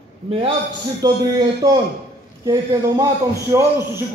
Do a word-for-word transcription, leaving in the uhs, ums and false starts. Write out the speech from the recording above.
Με αύξηση των τριετών και υπεδομάτων σε όλους τους